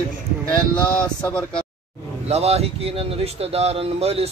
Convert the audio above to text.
اے اللہ، صبر کر۔ لواحقیٖنن، رشتہٕ دارن، مٲلِس۔